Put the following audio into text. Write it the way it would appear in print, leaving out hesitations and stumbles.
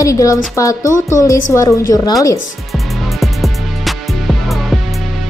Di dalam sepatu, tulis Warung Jurnalis.